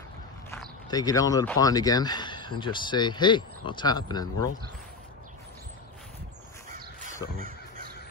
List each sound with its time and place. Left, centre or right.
0.5 s speech: centre
7.3 s crow: right